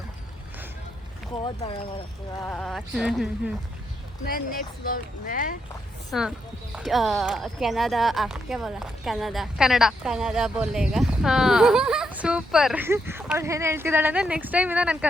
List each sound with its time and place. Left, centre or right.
1.5 s speech: centre
2.4 s speech: centre
4.3 s speech: left
6.1 s speech: centre